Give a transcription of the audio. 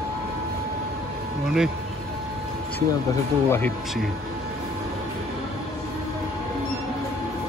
No niin, sieltä se tulla hipsii.